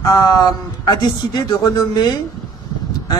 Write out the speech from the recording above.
A décidé de renommer un